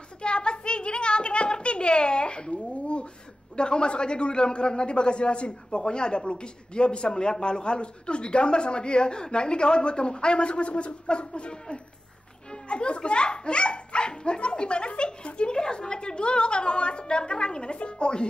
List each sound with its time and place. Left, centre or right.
0.2 s a sound: left
3.5 s a man's voice: left
11.5 s a man's voice: left